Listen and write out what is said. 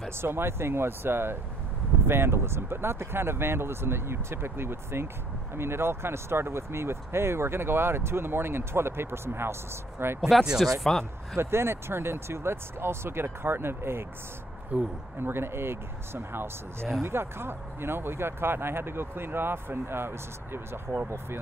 So my thing was vandalism, but not the kind of vandalism that you typically would think. I mean, it all kind of started with me with, hey, we're going to go out at 2 in the morning and toilet paper some houses, right? Well, that's just fun. But then it turned into, let's also get a carton of eggs. Ooh. And we're going to egg some houses. Yeah. And we got caught, you know, we got caught, and I had to go clean it off, and it was a horrible feeling.